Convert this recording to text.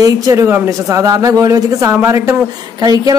ഒരു കോമ്പിനേഷൻ. സാധാരണ ഗോളി ബജിക്ക് സാമ്പാറിട്ട് കഴിക്കാൻ.